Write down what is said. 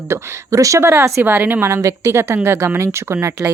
వృషభ రాశి వారిని మనం వ్యక్తిగతంగా గమనించుకున్నట్లయితే.